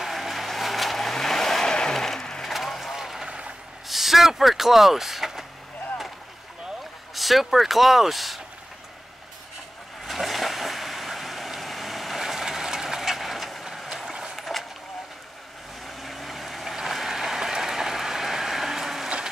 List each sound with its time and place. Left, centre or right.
0.0 s vehicle: centre
2.0 s vehicle: centre
3.3 s a sound: right
3.8 s vehicle: centre
7.2 s speech: centre
10.0 s vehicle: centre
13.8 s a sound: centre
14.3 s skateboard: centre
16.0 s vehicle: centre
16.7 s a sound: centre